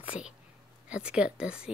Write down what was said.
See. That's good. Let's see.